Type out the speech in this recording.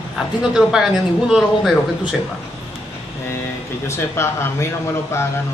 A ti no te lo pagan ni a ninguno de los bomberos que tú sepas. Que yo sepa, a mí no me lo pagan.